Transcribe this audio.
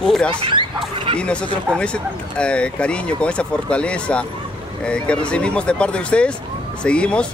Y nosotros con ese cariño, con esa fortaleza que recibimos de parte de ustedes, seguimos.